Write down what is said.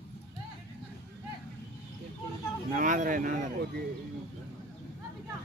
ᱱᱟᱣᱟ ᱫᱷᱟᱨᱮ, ᱱᱟᱣᱟ ᱫᱷᱟᱨᱮ᱾